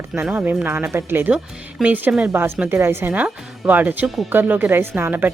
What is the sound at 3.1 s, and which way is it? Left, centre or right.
A woman's voice, right.